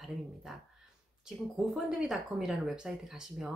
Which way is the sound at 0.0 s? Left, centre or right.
Centre.